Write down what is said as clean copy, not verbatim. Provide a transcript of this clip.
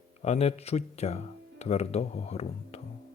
а не чуття твердого ґрунту.